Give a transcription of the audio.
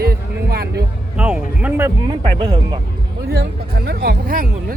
หมู่บ้านอยู่ เอ้ามันไปบ่ถึงบ่ บางเทื่อคันมันออกทางหมุนมัน